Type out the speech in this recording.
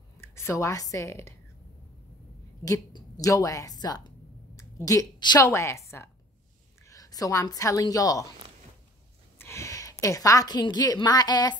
So I said, get your ass up. Get your ass up. So I'm telling y'all, if I can get my ass